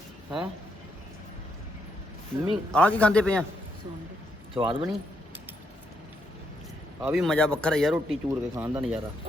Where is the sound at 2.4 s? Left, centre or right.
Centre.